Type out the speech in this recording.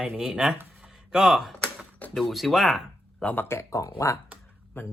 นี้นะ ก็ ดูซิว่าเรามาแกะกล่องว่า มัน